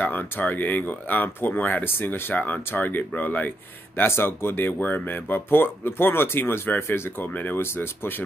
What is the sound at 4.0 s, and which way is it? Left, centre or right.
Speech, left.